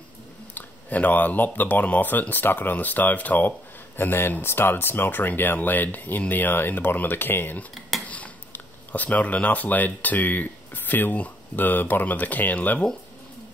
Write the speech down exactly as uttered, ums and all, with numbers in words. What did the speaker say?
And I lopped the bottom off it and stuck it on the stove top, and then started smeltering down lead in the, uh, in the bottom of the can. I smelted enough lead to fill the bottom of the can level.